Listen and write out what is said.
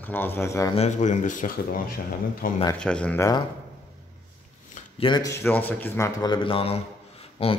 Kanal izləyicilərimiz, bu gün biz sizə Xırdalan şəhərinin tam mərkəzində yeni tikili 18 mərtəbəli binanın 10.